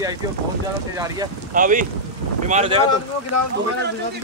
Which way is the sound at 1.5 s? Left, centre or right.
Right.